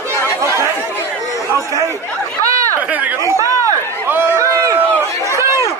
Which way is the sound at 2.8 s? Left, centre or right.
Right.